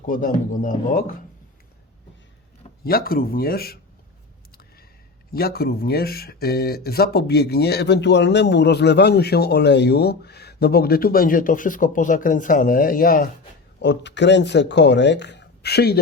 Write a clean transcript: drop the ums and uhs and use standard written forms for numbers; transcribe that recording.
Wkładamy go na bok. Jak również zapobiegnie ewentualnemu rozlewaniu się oleju, no bo gdy tu będzie to wszystko pozakręcane, ja odkręcę korek, przyjdę.